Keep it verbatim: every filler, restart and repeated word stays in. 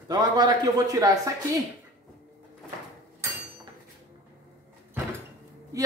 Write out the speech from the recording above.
Então agora aqui eu vou tirar essa aqui. E